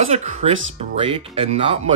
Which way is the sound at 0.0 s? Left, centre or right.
Right.